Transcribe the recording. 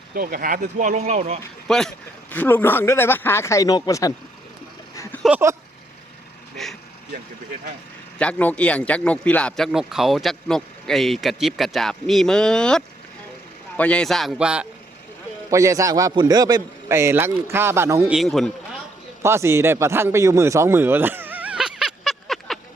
เจ้าก็หาแต่ทั่วลงเล่าเนาะ เพิ่นลูกน้องได้มาหาไข่นกว่าซั่น เอี่ยงขึ้นไปเฮ็ดห้าง จักนกเอี้ยง จักนกพิราบ จักนกเขา จักนกไอ้กระจิบกระจาบ มีเมิด พ่อใหญ่สร้างว่าพุ่นเด้อ ไปไอ้หลังคาบ้านของอิงพุ่น พ่อสิได้ประทังไปอยู่มื้อสองมื้อว่าซั่น